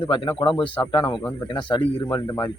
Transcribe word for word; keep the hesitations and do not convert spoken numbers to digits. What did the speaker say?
பார்த்தீங்கன்னா குழம்பு வச்சு சாப்பிட்டா நமக்கு வந்து பார்த்தீங்கன்னா சளி, இருமல் இந்த மாதிரி.